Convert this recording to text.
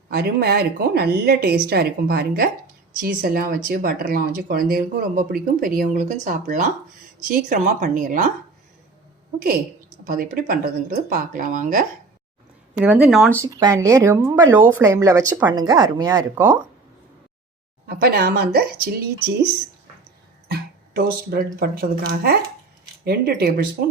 அருமையாக இருக்கும், நல்ல டேஸ்ட்டாக இருக்கும். பாருங்கள், சீஸ் எல்லாம் வச்சு பட்டர்லாம் வச்சு குழந்தைகளுக்கும் ரொம்ப பிடிக்கும், பெரியவங்களுக்கும் சாப்பிட்லாம். சீக்கிரமாக பண்ணிடலாம். ஓகே, அப்போ அதை எப்படி பண்ணுறதுங்கிறது பார்க்கலாம் வாங்க. இது வந்து நான்ஸ்டிக் பேன்லேயே ரொம்ப லோ ஃப்ளேமில் வச்சு பண்ணுங்கள், அருமையாக இருக்கும். அப்போ நாம் அந்த chilli cheese toast bread பண்ணுறதுக்காக 2 டேபிள் ஸ்பூன்.